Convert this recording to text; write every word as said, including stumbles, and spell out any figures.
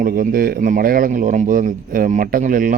உங்களுக்கு வந்து அந்த மழைக்காலங்கள் வரும்போது அந்த மட்டங்கள் எல்லாம்.